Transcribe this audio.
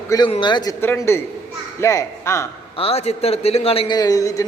ബുക്കിലും ഇങ്ങനെ ചിത്രമുണ്ട് അല്ലേ? ആ ചിത്രത്തിലും കാണാൻ ഇങ്ങനെ എഴുതിയിട്ടുണ്ട്.